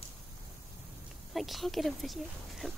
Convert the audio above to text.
I can't get a video of him.